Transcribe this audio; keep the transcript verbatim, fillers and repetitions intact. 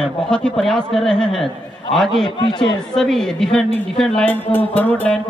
बहुत ही प्रयास कर रहे हैं, आगे पीछे सभी defending defend line को, फॉरवर्ड लाइन को।